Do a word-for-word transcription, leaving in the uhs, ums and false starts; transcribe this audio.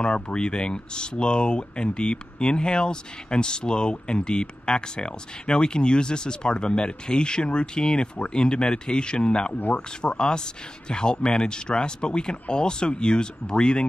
Our breathing, slow and deep inhales and slow and deep exhales. Now we can use this as part of a meditation routine if we're into meditation and that works for us to help manage stress, but we can also use breathing.